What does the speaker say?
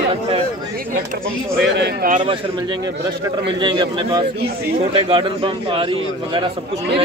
Tractor pump sprayer है, car washer मिल जाएंगे, brush cutter मिल जाएंगे अपने पास, छोटे गार्डन पंप, आरी वगैरह सब कुछ मिलेगा।